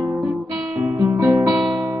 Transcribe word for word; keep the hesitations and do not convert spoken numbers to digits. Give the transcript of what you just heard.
(no speech)